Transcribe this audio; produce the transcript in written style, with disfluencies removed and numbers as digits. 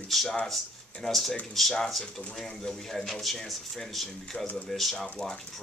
Shots and us taking shots at the rim that we had no chance of finishing because of their shot blocking.